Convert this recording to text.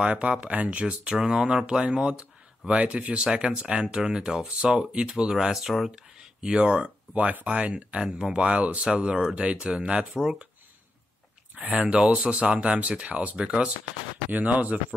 WipeUp and just turn on airplane mode, wait a few seconds and turn it off. So it will restore your Wi-Fi and mobile cellular data network. And also sometimes it helps because, you know, the